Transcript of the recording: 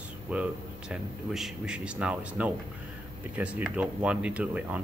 will tend, which is now is no, because you don't want it to be on.